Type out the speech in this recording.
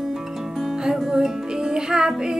I would be happy.